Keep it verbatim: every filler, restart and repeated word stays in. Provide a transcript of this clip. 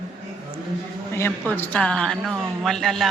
Ayan po sa ano, wala.